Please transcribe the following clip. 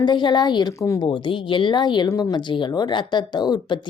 குழந்தைகளாக இருக்கும்போது எல்லா எலும்பு மஜ்ஜைகளும் ரத்தத்தை உற்பத்தி.